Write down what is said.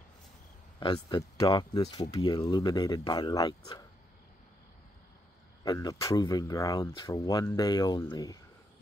As the darkness will be illuminated by light, and the proving grounds for one day only.